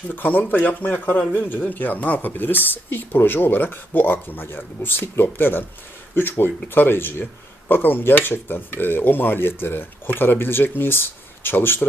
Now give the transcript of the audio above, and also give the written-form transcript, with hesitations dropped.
Şimdi kanalı da yapmaya karar verince dedim ki ya ne yapabiliriz? İlk proje olarak bu aklıma geldi. Bu Cyclop denen 3 boyutlu tarayıcıyı bakalım gerçekten o maliyetlere kotarabilecek miyiz?